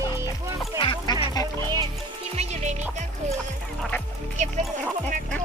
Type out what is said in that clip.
พวกเป็ดพวกห่านพวกนี้ที่มาอยู่ในนี้ก็คือ เก็บเสมือนพวกนักโท